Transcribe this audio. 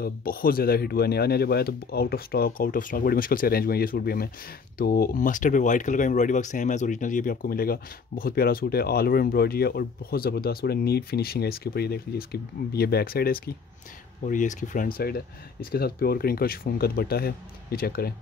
बहुत ज़्यादा हिट हुआ है। नया नया जब आया तो out of stock, out of stock, बड़ी मुश्किल से अरेंज हुए हैं ये सूट भी हमें। तो मस्टर्ड पे वाइट कलर का embroidery work same as original, ये भी आपको मिलेगा। बहुत प्यारा सूट है, all over embroidery है और बहुत ज़बरदस्त सूट है, नीट फिनिशिंग है इसके ऊपर। ये देख लीजिए, इसकी ये बैक साइड है इसकी और ये इसकी फ्रंट साइड है। इसके साथ pure crinkle chiffon का दुपट्टा है, ये चेक करें।